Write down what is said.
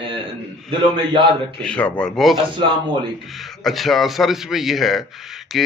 दिलों में याद रखेंगे। शाबाश, बहुत। अस्सलाम वालेकुम। अच्छा सर, इसमें यह है कि।